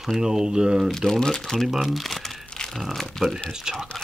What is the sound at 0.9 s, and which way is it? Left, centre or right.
Speech, centre.